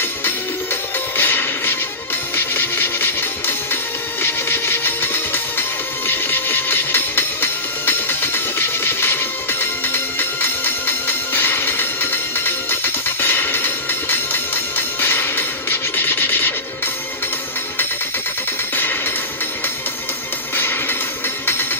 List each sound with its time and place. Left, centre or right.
1.1 s music: left
18.8 s music: left
20.5 s music: left